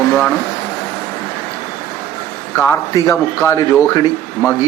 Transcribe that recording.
പോകുന്നതാണ്. കാർത്തിക മുക്കാല് രോഹിണി.